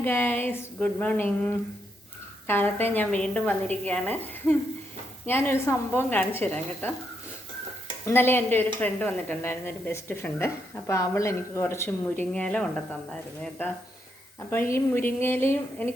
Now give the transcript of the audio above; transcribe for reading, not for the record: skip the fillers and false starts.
Guys, good morning. കാലത്തെ ഞാൻ വീണ്ടും വന്നിരിക്കുകയാണ്. ഞാനൊരു സംഭവം കാണിച്ചു തരാം കേട്ടോ. ഇന്നലെ എന്റെ ഒരു ഫ്രണ്ട് വന്നിട്ടുണ്ടായിരുന്നു, ഒരു ബെസ്റ്റ് ഫ്രണ്ട്. അപ്പോൾ അവൾ എനിക്ക് കുറച്ച് മുരിങ്ങയില കൊണ്ട് തന്നായിരുന്നു കേട്ടോ. അപ്പോൾ ഈ മുരിങ്ങയിലയും എനിക്ക്